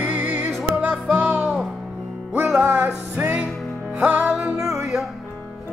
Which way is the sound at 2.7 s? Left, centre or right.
Right.